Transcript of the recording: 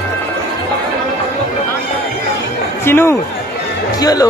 চিনু কি হলো?